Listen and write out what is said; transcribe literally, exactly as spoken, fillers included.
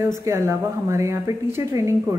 उसके अलावा हमारे यहाँ पे teacher training course.